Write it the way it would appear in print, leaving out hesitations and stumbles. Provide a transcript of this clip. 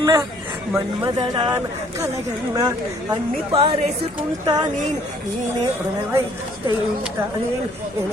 మన్మదడాన కలగన్నా అన్ని పారేసుకుంటా నేను, నేనే ఉడవై ఉంటా నేను.